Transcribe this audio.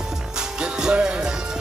Get learned.